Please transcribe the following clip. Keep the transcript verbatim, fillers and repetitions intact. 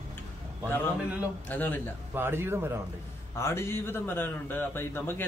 കാരണം അതില്ലല്ലോ. അതാണില്ല. ഇപ്പൊ ആടുജീവിതം വരാനുണ്ട്. ആടുജീവിതം വരാനുണ്ട്. അപ്പൊ ഈ നമുക്ക്.